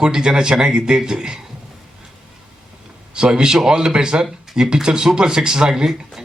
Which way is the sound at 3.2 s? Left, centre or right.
Right.